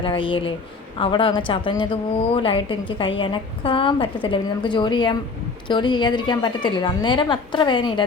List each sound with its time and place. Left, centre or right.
0.0 s a woman's voice: left